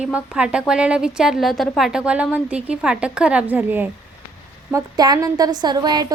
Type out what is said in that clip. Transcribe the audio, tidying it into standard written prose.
मग फाटकवाल्याला विचारलं तर फाटकवाला म्हणते की फाटक खराब झाली आहे. मग त्यानंतर सर्व ॲटो.